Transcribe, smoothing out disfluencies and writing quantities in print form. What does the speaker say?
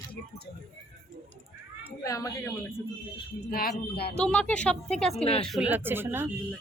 আমাকে কেমন লাগছে? দারুণ দারুণ। তোমাকে সব থেকে আজকে বিউটিফুল লাগছে সোনা।